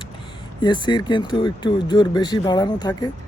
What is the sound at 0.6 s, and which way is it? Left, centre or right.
Speech, centre.